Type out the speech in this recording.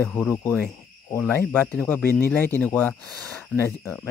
সৰুকৈ ওলায় বা তেনেকুৱা ভেনিলাই তেনেকুৱা।